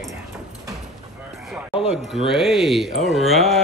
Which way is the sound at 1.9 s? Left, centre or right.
Centre.